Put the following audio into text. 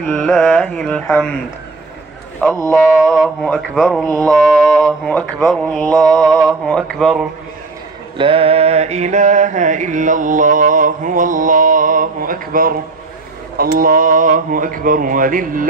ولله الحمد. الله أكبر، الله أكبر، الله أكبر. لا إله إلا الله والله أكبر، الله أكبر ولله.